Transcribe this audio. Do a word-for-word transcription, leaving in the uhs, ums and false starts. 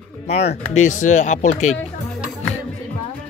Mar, this uh, apple cake.